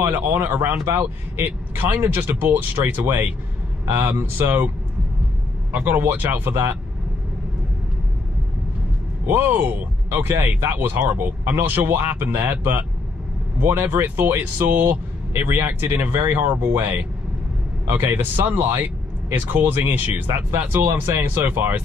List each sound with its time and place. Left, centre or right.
0.0 s speech: right
5.9 s speech: right
9.2 s speech: right
10.0 s speech: right
15.9 s speech: right